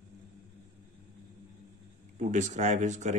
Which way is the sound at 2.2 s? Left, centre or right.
Right.